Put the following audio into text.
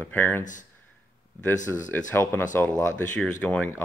The parents, it's helping us out a lot. This year is going